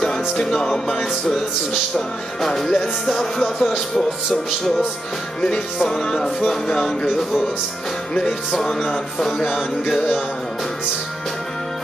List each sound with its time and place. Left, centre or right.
0.0 s music: centre
0.9 s speech: centre
2.4 s speech: centre
5.9 s speech: centre
8.5 s speech: centre